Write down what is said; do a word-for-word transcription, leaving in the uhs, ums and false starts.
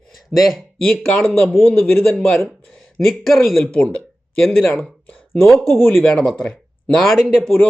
ദേ ഈ കാണുന്ന മൂന്ന് ബിരുദന്മാരും നിക്കറിൽ നിൽപ്പുണ്ട്. എന്തിനാണ്? നോക്കുകൂലി വേണമത്രേ. നാടിന്റെ പുരോ.